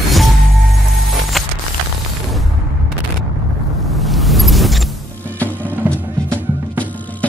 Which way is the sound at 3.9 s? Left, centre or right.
Centre.